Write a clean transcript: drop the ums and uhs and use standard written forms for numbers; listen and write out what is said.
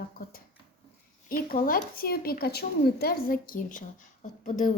Так от. І колекцію Пікачу ми теж закінчили. От подивіться.